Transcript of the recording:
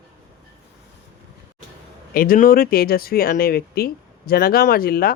ఎదునూరి తేజస్వి అనే వ్యక్తి జనగామ జిల్లా.